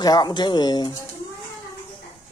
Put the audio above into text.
Awakmu dhewe.